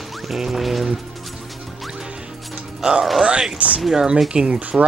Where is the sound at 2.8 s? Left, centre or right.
Centre.